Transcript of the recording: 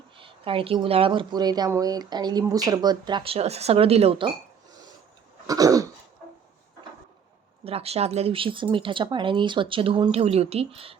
कारण की उन्हाळा भरपूर आहे त्यामुळे. आणि लिंबू सरबत, द्राक्ष असं सगळं दिलं होतं. द्राक्ष आदल्या दिवशीच मिठाच्या पाण्याने स्वच्छ धुवून ठेवली होती.